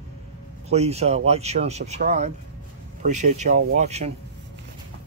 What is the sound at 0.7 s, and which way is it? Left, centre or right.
Speech, right.